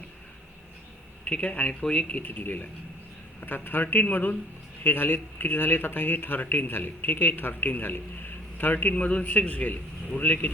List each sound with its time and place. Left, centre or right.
1.2 s speech: left
2.2 s speech: left